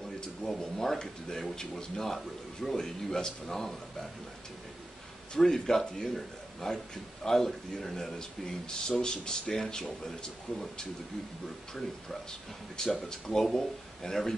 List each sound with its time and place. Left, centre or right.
0.4 s speech: centre
5.3 s speech: centre
10.5 s speech: left
11.7 s speech: centre